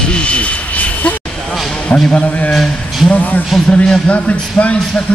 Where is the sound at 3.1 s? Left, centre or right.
Left.